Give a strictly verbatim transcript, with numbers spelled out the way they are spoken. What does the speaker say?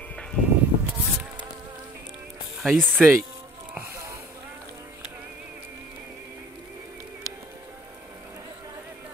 はい、せい。